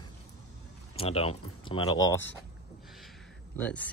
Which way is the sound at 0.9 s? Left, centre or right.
Centre.